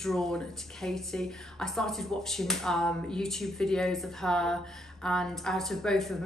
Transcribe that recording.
Drawn to Katie. I started watching YouTube videos of her, and out of both of them,